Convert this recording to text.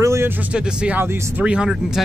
Really interested to see how these 310